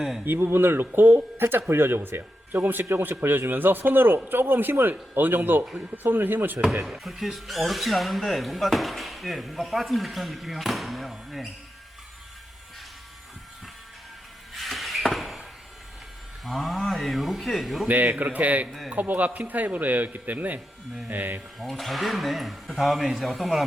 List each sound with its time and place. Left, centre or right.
0.0 s speech: centre
0.3 s speech: right
6.8 s speech: centre
14.5 s a sound: centre
16.4 s speech: centre
17.8 s speech: right
21.6 s speech: centre